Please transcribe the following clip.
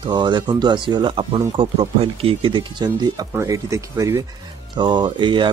ତ ଦେଖନ୍ତୁ, ଆସିଗଲା। ଆପଣଙ୍କ ପ୍ରୋଫାଇଲ୍ କିଏ କିଏ ଦେଖିଛନ୍ତି, ଆପଣ ଏଇଠି ଦେଖିପାରିବେ। ତ ଏଇ।